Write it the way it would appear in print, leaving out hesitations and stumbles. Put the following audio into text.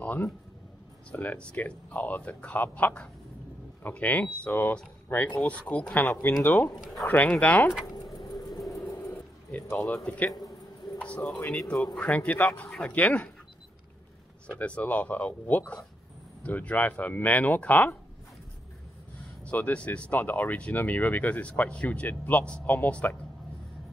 On. So let's get out of the car park. Okay, so very old school kind of window. Crank down. $8 ticket. So we need to crank it up again. So there's a lot of work to drive a manual car. So this is not the original mirror because it's quite huge. It blocks almost like